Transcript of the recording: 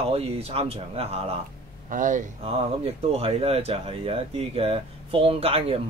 可以參詳一下啦。啊，咁亦都係咧，就係有一啲嘅坊間嘅。